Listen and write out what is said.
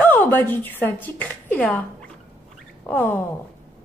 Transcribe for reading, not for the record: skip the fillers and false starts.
Oh, bah dis, tu fais un petit cri là. Oh.